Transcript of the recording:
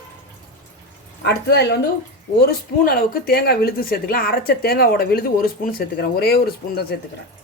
அடுத்ததாக இதில் வந்து ஒரு ஸ்பூன் அளவுக்கு தேங்காய் விழுது சேர்த்துக்கலாம். அரைச்ச தேங்காவோட விழுது ஒரு ஸ்பூன் சேர்த்துக்கிறேன். ஒரே ஒரு ஸ்பூன் தான் சேர்த்துக்கிறேன்.